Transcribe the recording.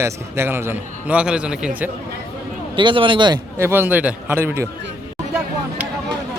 আজকে দেখানোর জন্য, নোয়াখালীর জন্য কিনছে। ঠিক আছে মানিক ভাই, এই পর্যন্ত এটা হাটের ভিডিও।